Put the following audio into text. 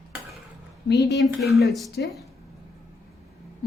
Medium ஃப்ளேமில் வச்சுட்டு.